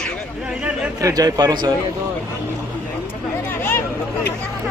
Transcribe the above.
Tre jai parong sa.